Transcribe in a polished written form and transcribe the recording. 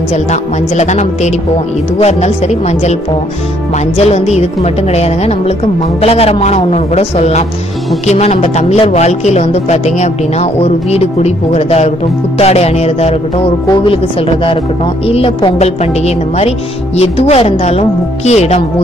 மஞ்சள் தான். மஞ்சளை தான் நம்ம தேடி போவோம். எதுவாக இருந்தாலும் சரி மஞ்சள் போவோம். மஞ்சள் வந்து இதுக்கு மட்டும் கிடையாதுங்க, நம்மளுக்கு மங்களகரமான ஒன்றுன்னு கூட சொல்லலாம். முக்கியமாக நம்ம தமிழர் வாழ்க்கையில் வந்து பார்த்தீங்க அப்படின்னா ஒரு வீடு குடி போகிறதா இருக்கட்டும், புத்தாடை அணியிறதா இருக்கட்டும், ஒரு கோவிலுக்கு செல்றதா இருக்கட்டும், இல்லை பொங்கல் பண்டிகை, இந்த மாதிரி எதுவாக இருந்தாலும் முக்கிய இடம்.